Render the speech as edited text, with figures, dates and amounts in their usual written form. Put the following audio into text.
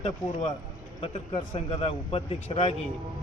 ಪೂರ್ವ ಪತ್ರಕರ್ತರ ಸಂಘದ ಉಪಾಧ್ಯಕ್ಷರಾಗಿ.